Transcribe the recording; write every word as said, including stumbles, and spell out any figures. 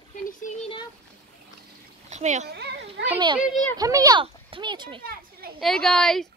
Can you see me now? Come here. Come here. Come here. Come here to me. Hey guys.